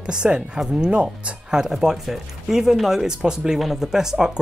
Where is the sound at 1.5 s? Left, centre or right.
Centre.